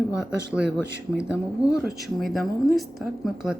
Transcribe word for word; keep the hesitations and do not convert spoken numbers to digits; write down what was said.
Важливо, чи ми йдемо вгору, чи ми йдемо вниз, так ми плетемо.